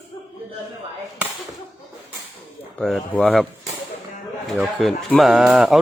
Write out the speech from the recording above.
เปิดหัวครับ เดี๋ยวขึ้นมาเอา